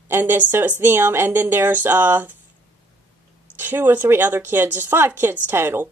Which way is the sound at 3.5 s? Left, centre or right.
Right.